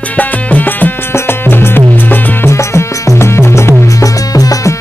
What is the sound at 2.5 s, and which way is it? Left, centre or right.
Music, left.